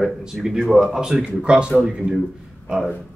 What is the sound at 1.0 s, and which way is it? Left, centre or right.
Speech, centre.